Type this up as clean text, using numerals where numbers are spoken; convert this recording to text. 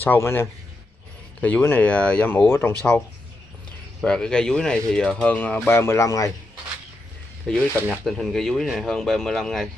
Sâu mấy anh em. Cây duối này giam ủ ở trong sâu. Và cái cây duối này thì hơn 35 ngày. Cây duối cập nhật tình hình cây duối này hơn 35 ngày.